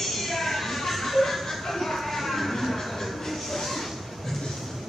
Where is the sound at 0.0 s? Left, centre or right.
Centre.